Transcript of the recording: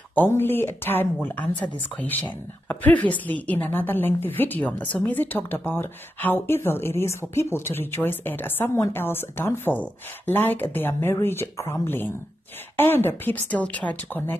Only time will answer this question. Previously, in another lengthy video, Somizi talked about how evil it is for people to rejoice at someone else's downfall, like their marriage crumbling. And people still try to connect